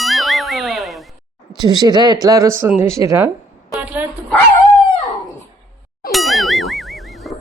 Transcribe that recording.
చూసిరా ఎట్లా అరుస్తుంది చూసిరా? మాట్లాడుతూ.